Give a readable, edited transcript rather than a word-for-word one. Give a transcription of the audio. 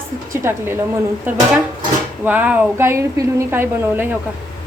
टाकलेलं म्हणून. तर बघा, वाव, गाई पिलूनी काय बनवलं हो का.